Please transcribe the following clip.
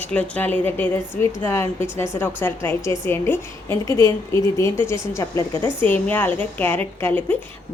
వచ్చినా లేదంటే ఏదైనా స్వీట్ తినాలనిపించినా సరే ఒకసారి ట్రై చేసేయండి. ఎందుకు ఇది దేంతో చేసింది చెప్పలేదు కదా, సేమియా అలాగే క్యారెట్ కలిపి.